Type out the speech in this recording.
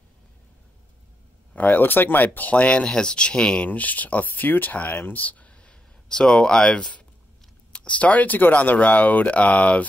All right, looks like my plan has changed a few times. So I've started to go down the road of